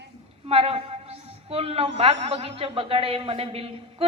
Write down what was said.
મારો સ્કૂલનો બાગ બગીચો બગાડે એ મને બિલકુલ.